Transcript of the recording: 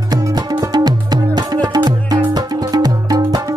(no speech)